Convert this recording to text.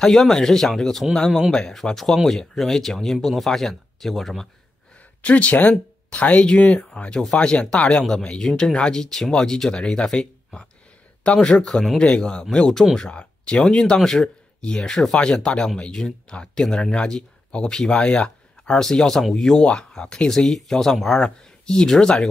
他原本是想这个从南往北是吧穿过去，认为解放军不能发现的，结果什么？之前台军啊就发现大量的美军侦察机、情报机就在这一带飞啊，当时可能这个没有重视啊，解放军当时也是发现大量美军啊电子战侦察机，包括 P-8A 啊、RC-135U 啊、KC-135R 啊，一直在这个。